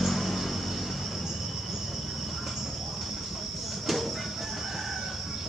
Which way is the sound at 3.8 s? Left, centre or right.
Centre.